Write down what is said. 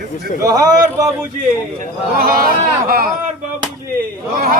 Johar Babuji, Johar Babuji.